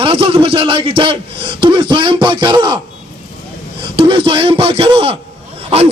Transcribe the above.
घरातच बसायला लायकीचे आहेत. तुम्ही स्वयंपाक करा, तुम्ही स्वयंपाक करा आणि.